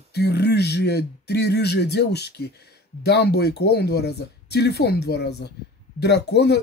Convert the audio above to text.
Три рыжие девушки, Дамбо и Клоун два раза, телефон два раза, дракона.